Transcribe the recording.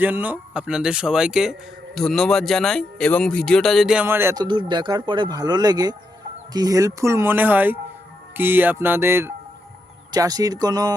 জন্য আপনাদের সবাইকে ধন্যবাদ জানাই। এবং ভিডিওটা যদি আমার এতদূর দেখার পরে ভালো লেগে কি হেল্পফুল মনে হয়, কি আপনাদের চাষির কোনো।